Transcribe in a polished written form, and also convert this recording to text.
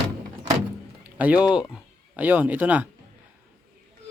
Ayun, ito na.